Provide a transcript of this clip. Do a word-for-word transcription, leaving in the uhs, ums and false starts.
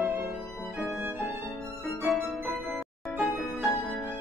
(no speech)